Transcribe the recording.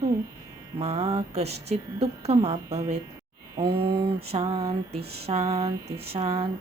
मा कश्चित् दुःखभाग् भवेत्. ॐ शांती शांती शांती.